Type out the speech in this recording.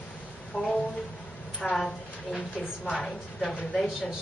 Paul had in his mind the relationship.